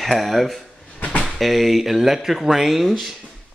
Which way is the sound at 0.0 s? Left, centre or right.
Centre.